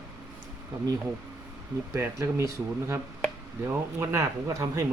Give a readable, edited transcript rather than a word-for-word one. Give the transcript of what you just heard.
ก็มี 6 มี 8 แล้วก็มี 0 นะครับ เดี๋ยวงวดหน้าผมก็ทำให้เหมือน